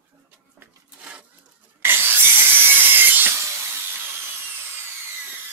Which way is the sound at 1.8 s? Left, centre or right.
Right.